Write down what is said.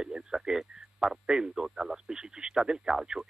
Che partendo dalla specificità del calcio.